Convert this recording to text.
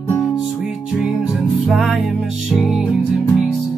Sweet dreams and flying machines and pieces.